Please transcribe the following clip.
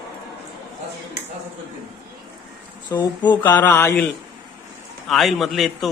So ಉಪ್ಪು, ಖಾರ, oil ಮೊದಲೇ ಇತ್ತು.